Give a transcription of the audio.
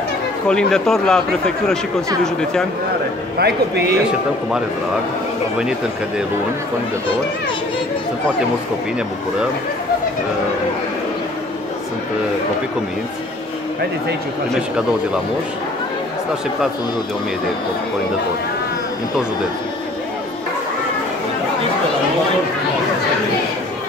Colindător la Prefectură și Consiliul Județean. Hai copii! Ne așteptăm cu mare drag. Au venit încă de luni colindători. Sunt foarte mulți copii, ne bucurăm. Sunt copii cuminți. Haideți aici în față. Primești și cadou de la Moș. Sunt așteptați în jur de 1000 de colindători din tot județul.